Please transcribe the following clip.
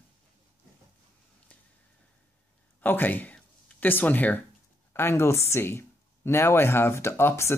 Okay, this one here, angle C. Now I have the opposite